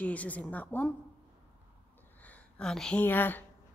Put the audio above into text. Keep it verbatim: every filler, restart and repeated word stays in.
Jesus in that one. And here.